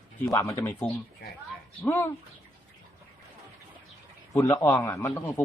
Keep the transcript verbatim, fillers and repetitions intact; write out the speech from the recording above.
ที่ว่ามันจะไม่ฟุ้ง ใช่ใช่ อืม ฝุ่นละอองอ่ะมันต้องฟุ้ง